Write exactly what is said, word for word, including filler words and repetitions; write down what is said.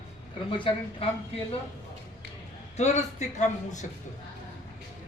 कर्मचाऱ्यांनी काम केलं तरच ते काम होऊ शकतं.